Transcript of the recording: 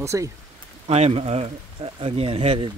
We'll see. I am, again, headed